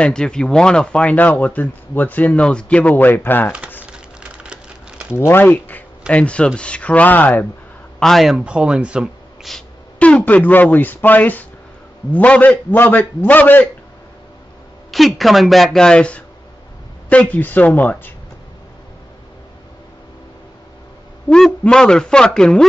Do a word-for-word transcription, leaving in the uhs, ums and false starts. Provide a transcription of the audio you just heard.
If you want to find out what the, what's in those giveaway packs, like and subscribe. I am pulling some stupid lovely spice. Love it, love it, love it. Keep coming back, guys. Thank you so much. Whoop motherfucking whoop.